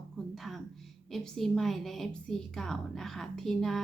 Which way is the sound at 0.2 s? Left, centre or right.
Centre.